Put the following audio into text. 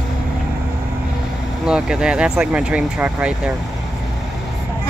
Look at that. That's like my dream truck right there.